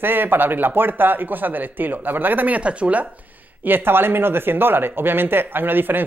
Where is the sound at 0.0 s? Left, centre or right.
Right.